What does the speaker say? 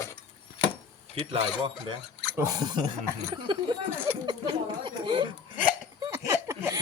พิษหลายบ่แบงค์